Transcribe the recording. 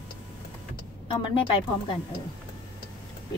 เอามันไม่ไปพร้อมกัน เออ